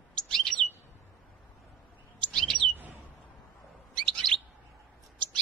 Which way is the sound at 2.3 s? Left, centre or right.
Centre.